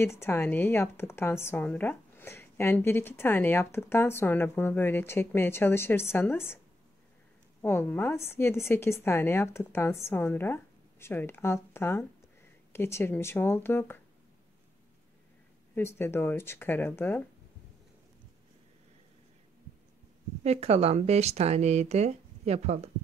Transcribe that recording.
7 taneyi yaptıktan sonra, yani 1-2 tane yaptıktan sonra bunu böyle çekmeye çalışırsanız olmaz. 7-8 tane yaptıktan sonra şöyle alttan geçirmiş olduk. Üste doğru çıkaralım. Ve kalan 5 taneyi de yapalım.